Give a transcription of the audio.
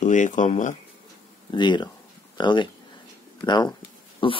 2a comma 0. Okay, now.